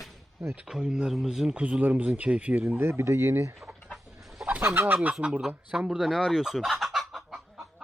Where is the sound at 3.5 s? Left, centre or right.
Centre.